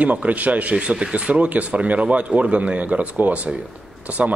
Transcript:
В кратчайшие все-таки сроки сформировать органы городского совета. Это самое.